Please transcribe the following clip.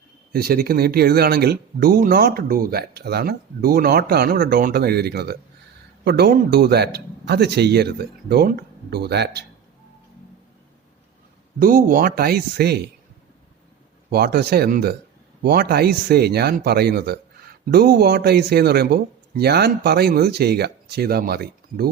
ഇത് ശരിക്കും നീട്ടി എഴുതുകയാണെങ്കിൽ "Do not do that." അതാണ്. Do not ആണ് ഇവിടെ ഡോണ്ട് എന്ന് എഴുതിയിരിക്കുന്നത്. അപ്പോൾ "Don't do that", അത് ചെയ്യരുത്. Don't do that. Do what I say. What വെച്ചാൽ എന്ത്, what I say ഞാൻ പറയുന്നത്. Do what I say എന്ന് പറയുമ്പോൾ ഞാൻ പറയുന്നത് ചെയ്യുക, ചെയ്താൽ മതി. ഡു.